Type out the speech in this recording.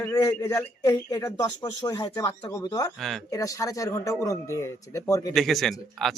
Result এটা 10 পর সই হয়েছে বাচ্চা কবুতর। এটা 4.5 ঘন্টা উড়ন দিয়েছে, পর দেখেছেন। আচ্ছা।